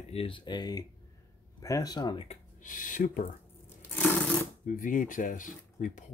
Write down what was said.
Is a Panasonic Super VHS reporter.